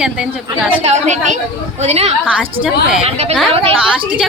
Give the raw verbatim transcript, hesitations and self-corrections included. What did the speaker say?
ఎంత అని చెప్పు. కాస్ట్. తర్వాత ఏంటి వదినా? కాస్ట్ చెప్పే. అనకాపల్లి తర్వాత ఏంటి? కాస్ట్.